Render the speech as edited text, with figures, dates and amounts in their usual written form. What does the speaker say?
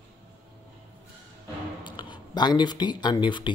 Bank Nifty and Nifty.